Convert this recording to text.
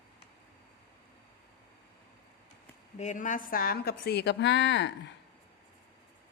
เด่นมา3กับ4กับ5